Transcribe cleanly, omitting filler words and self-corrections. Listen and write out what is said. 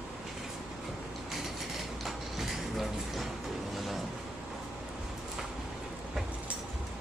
Gamit ko. Ano na.